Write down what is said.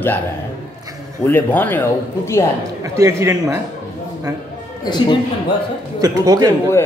जा रहे हैं। उसले भन्यो, ऊ कुटिहाल्यो। त्यो एक्सिडेन्टमा? एक्सिडेन्ट पनि भयो सर। त्यो ठोक्यो।